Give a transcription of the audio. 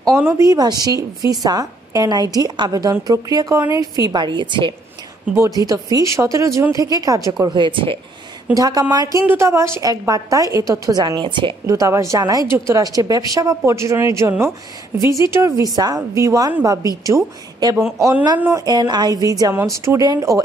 অনভিবাসী visa NID আবেদন প্রক্রিয়াকরণের ফি বাড়িয়েছে। বর্ধিত ফি 17 জুন থেকে কার্যকর হয়েছে। ঢাকা মার্কিন দূতাবাস এক বার্তায় এ তথ্য জানিয়েছে। দূতাবাস জানায়, যুক্তরাষ্ট্রে ব্যবসা বা পর্যটনের জন্য visitor visa B1 বা B2 এবং অন্যান্য NIV যেমন স্টুডেন্ট ও